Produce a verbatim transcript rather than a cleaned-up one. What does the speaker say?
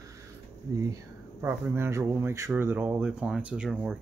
The property manager will make sure that all the appliances are in working.